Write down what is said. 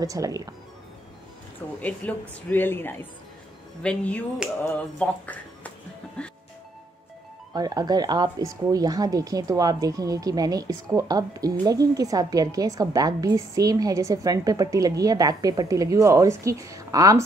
अच्छा लगेगा। So it looks really nice when you walk. और अगर आप इसको यहाँ देखें तो आप देखेंगे कि मैंने इसको अब लेगिंग के साथ पेयर किया है। इसका बैक भी सेम है, जैसे फ्रंट पे पट्टी लगी है, बैक पे पट्टी लगी हुई है और इसकी आर्म्स।